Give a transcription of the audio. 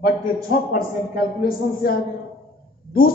बटे 6% कैलकुलेशन से आ गया।